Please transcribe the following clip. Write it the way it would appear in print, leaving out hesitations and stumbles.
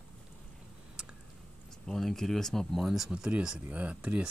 Sploh ne vem, katerega smo, po mojem, da smo 30., ja, 30.